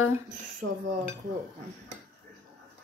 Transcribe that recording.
Ça va, quoi.